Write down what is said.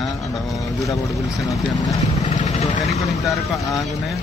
Ondo juda board buli seno teya mena. To eniko nentare ko angune.